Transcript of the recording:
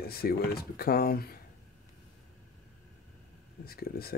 Let's see what it's become. Let's give this